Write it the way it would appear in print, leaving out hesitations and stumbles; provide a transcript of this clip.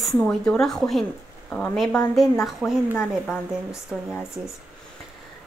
Лесной дора, хоҳен мебанден, нахоҳен намебанден, дӯстони азиз.